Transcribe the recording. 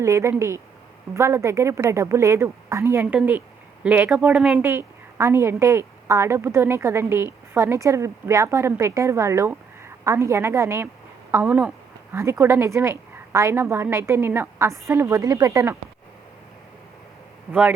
లేదండి, వాళ్ళ దగ్గర ఇప్పుడు ఆ డబ్బు లేదు అని అంటుంది. లేకపోవడం ఏంటి అని అంటే, ఆ డబ్బుతోనే కదండి ఫర్నిచర్ వ్యాపారం పెట్టారు వాళ్ళు అని అనగానే, అవును అది కూడా నిజమే, అయినా వాడినైతే నిన్ను అస్సలు వదిలిపెట్టను. వాడి.